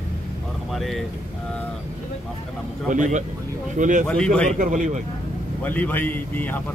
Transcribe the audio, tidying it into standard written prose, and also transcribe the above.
और हमारे माफ़ करना, मुकरम भाई, वली भाई। वली भाई भी यहाँ पर।